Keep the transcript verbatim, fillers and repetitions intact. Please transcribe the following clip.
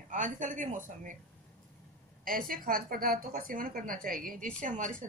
आजकल के मौसम में ऐसे खाद्य पदार्थों का सेवन करना चाहिए जिससे हमारे शरीर।